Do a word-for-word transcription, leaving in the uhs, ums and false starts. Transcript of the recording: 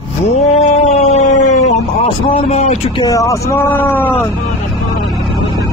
वो हम आसमान में आ चुके हैं, आसमान।